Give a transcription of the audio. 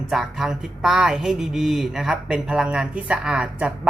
จากทางทิศใต้ให้ดีๆนะครับ เป็นพลังงานที่สะอาดจัด